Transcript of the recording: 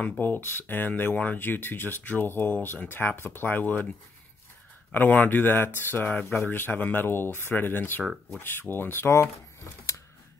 Bolts, and they wanted you to just drill holes and tap the plywood. I don't want to do that. I'd rather just have a metal threaded insert, which we'll install.